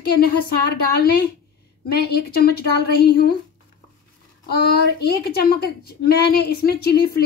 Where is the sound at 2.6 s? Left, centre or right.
Left.